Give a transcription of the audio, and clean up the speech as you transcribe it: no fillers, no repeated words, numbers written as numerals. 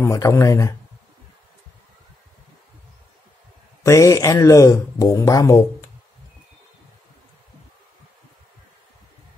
Ở trong này nè, TL431.